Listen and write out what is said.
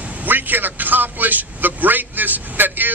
We can accomplish the greatness that is.